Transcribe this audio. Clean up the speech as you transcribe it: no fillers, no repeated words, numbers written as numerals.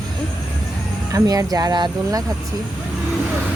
আমি আর যারা দোলনা খাচ্ছি।